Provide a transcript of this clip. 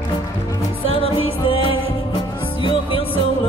Some of these days you'll feel so.